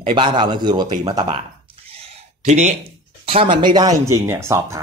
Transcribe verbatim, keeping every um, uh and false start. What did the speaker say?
ไอ้บ้านเรามันคือโรตีมัตตบะ ทีนี้ถ้ามันไม่ได้จริงๆเนี่ยสอบถาม